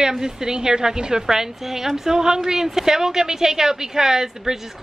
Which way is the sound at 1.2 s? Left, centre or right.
Centre.